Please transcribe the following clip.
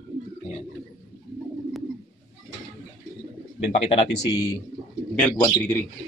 Ayan. Then pakita natin si Belg 133.